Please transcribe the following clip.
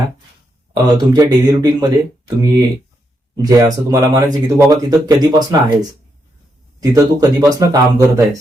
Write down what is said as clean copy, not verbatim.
तुमच्या डेली रुटीनमध्ये तुम्ही जे असं तुम्हाला म्हणायचं की तू बाबा तिथं कधीपासून आहेस, तिथं तू कधीपासून काम करत आहेस.